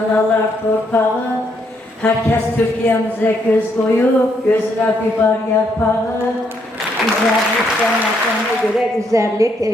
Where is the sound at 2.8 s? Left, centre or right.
Centre.